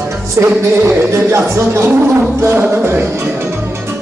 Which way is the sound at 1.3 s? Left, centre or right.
Right.